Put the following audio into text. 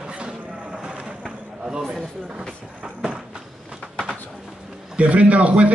De frente a los jueces.